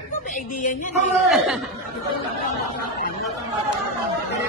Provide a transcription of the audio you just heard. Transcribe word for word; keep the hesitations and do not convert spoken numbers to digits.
May idea niyan eh.